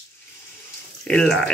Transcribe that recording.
El